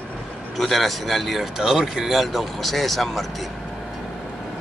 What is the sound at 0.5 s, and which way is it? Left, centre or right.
Speech, centre.